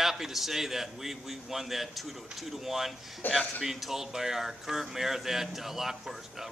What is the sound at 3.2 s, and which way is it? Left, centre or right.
Speech, left.